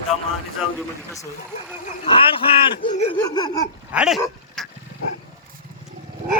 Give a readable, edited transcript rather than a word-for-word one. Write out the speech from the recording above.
दमा आणि जाऊ दे, म्हणजे कसं हाड हाड हाड.